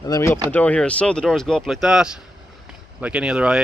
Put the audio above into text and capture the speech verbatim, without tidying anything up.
And then we open the door here. So the doors go up like that, like any other I